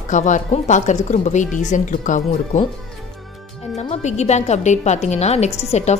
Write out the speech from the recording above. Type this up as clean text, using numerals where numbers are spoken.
பக்காவாக இருக்கும், பார்க்குறதுக்கு ரொம்பவே டீசென்ட் லுக்காகவும் இருக்கும். அண்ட் நம்ம பிக்கி bank update பார்த்தீங்கன்னா next set of